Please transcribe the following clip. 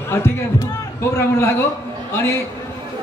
ठिकै, खुब राम्रो लाग्यो। अनि।